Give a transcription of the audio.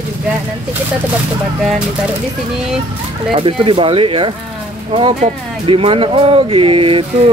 Juga nanti kita tebak-tebakan, ditaruh di sini. Habis itu dibalik ya. Oh, pop di mana? Oh, gitu.